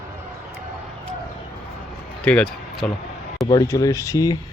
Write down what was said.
ঠিক আছে, চলো বাড়ি চলে এসেছি।